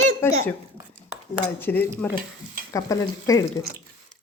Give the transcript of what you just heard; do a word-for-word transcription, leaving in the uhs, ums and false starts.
വെച്ചു. ഇതാ ഇച്ചിരി മറ്റേ കപ്പലണ്ടി കൈ എടുക്ക്.